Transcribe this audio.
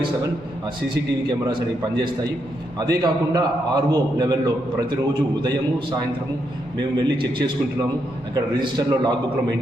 7 ఆ CCTV cameras అనేవి పనిచేస్తాయి. అదే కాకుండా ఆర్ఓ లెవెల్లో ప్రతిరోజు ఉదయము సాయంత్రము మేము వెళ్ళి చెక్ చేసుకుంటున్నాము. అక్కడ రిజిస్టర్లో లాగ్ బుక్లో మెయింటైన్.